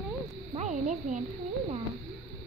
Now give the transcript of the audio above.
My name is Vampirina.